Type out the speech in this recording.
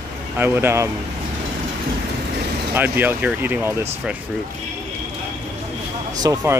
I'd be out here eating all this fresh fruit. So far,